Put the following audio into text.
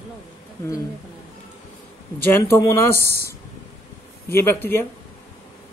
Xanthomonas ये bacteria.